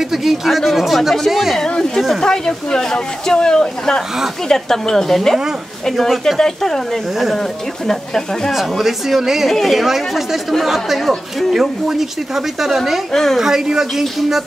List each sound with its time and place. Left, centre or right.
0.1 s speech: centre
1.6 s speech: centre
7.8 s speech: centre
8.5 s speech: centre
9.5 s speech: centre
13.1 s speech: centre
13.7 s speech: centre